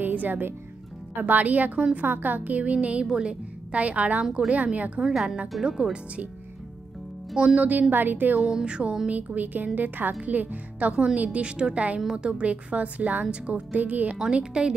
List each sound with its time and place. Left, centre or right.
0.0 s speech: right
5.0 s speech: centre
7.5 s speech: right
8.4 s speech: centre
9.0 s speech: right
14.1 s speech: centre